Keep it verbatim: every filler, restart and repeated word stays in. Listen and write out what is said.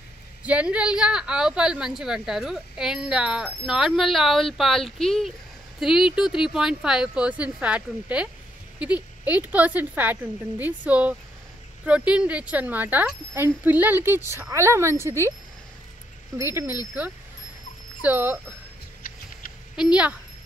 జనరల్గా ఆవు పాలు మంచివి అంటారు. అండ్ నార్మల్ ఆవుల పాలకి three to three point five percent fat ఉంటే ఇది eight percent fat ఉంటుంది. So protein rich అనమాట. అండ్ పిల్లలకి చాలా మంచిది వీటి milk. So and yeah.